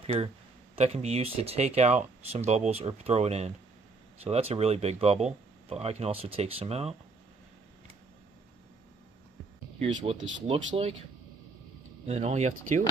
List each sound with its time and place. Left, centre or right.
0.0 s speech: right
9.8 s speech: right
12.1 s speech: right